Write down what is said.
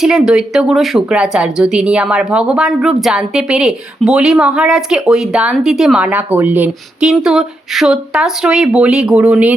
ছিলেন দৈত্যগুরু শুক্রাচার্য। তিনি আমার ভগবান রূপ জানতে পেরে বলি মহারাজকে ওই দান দিতে মানা করলেন। কিন্তু সত্যাশ্রয়ী বলি গুরু।